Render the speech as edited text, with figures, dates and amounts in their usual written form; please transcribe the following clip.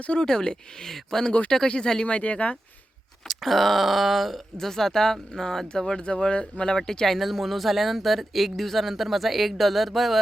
सुरू ठेवले. पण गोष्ट कशी झाली माहिती आहे का? जसं आता जवळजवळ मला वाटते चॅनल मोनो झाल्यानंतर एक दिवसानंतर माझा $1.